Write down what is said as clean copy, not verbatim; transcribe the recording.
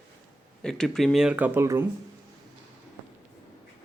একটি প্রিমিয়ার কাপল রুম।